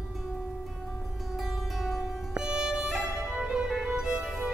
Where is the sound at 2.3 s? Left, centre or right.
Centre.